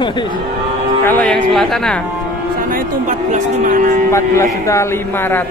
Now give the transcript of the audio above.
Kalau yang sebelah sana? Sana itu 14.500. 14.500.000.